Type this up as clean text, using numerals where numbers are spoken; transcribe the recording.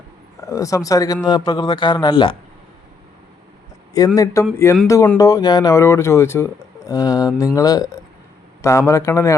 സംസാരിക്കുന്ന പ്രകൃതക്കാരനല്ല. എന്നിട്ടും എന്തുകൊണ്ടോ ഞാൻ അവരോട് ചോദിച്ചു, നിങ്ങൾ താമരക്കണ്ണനെ.